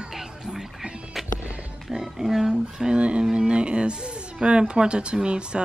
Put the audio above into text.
Okay, I'm gonna cry. But you know, Twilight and Midnight is very important to me, so.